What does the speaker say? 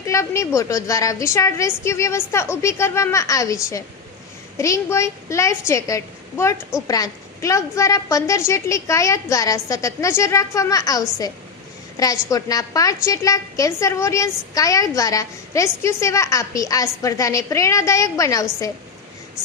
ક્લબની બોટો દ્વારા વિશાળ રેસ્ક્યુ વ્યવસ્થા ઊભી કરવામાં આવી છે. Ring buoy, life jacket, boat ઉપરાંત ક્લબ દ્વારા 15 જેટલી કાયાક દ્વારા સતત નજર રાખવામાં આવશે. રાજકોટના પાંચ જેટલા કેન્સર વોરિયર્સ કાયાક દ્વારા રેસ્ક્યુ સેવા આપી આ સ્પર્ધાને પ્રેરણાદાયક બનાવશે.